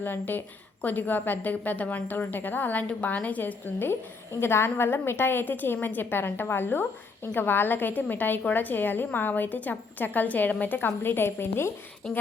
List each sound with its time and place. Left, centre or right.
0.0 s a woman's voice: left
12.0 s speech: centre